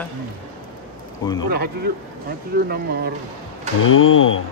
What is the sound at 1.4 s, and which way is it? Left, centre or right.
Speech, right.